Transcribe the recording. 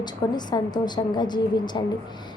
సంతోషంగా జీవించండి.